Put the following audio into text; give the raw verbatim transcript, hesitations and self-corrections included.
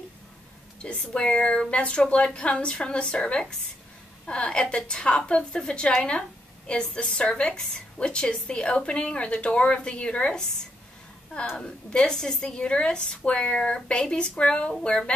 Which is where menstrual blood comes from the cervix. Uh, at the top of the vagina is the cervix, which is the opening or the door of the uterus. Um, this is the uterus where babies grow, where